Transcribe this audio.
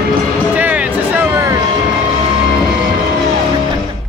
Terrence, it's over.